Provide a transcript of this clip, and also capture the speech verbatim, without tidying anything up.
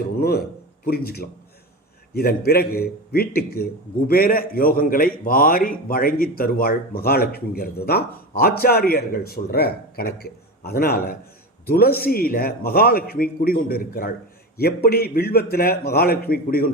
புரிஞ்சுக்கலாம். இதன் பிறகு வீட்டுக்கு குபேர யோகங்களை வாரி வழங்கி தருவாள் மகாலட்சுமிங்கிறது தான் ஆச்சாரியர்கள் சொல்கிற கணக்கு. அதனால் துளசியில் மகாலட்சுமி குடிகொண்டு இருக்கிறாள். எப்படி வில்வத்தில் மகாலட்சுமி குடிகொண்டு